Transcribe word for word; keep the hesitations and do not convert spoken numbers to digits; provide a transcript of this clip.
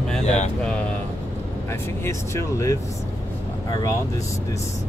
Man Yeah. that uh, I think he still lives around this this.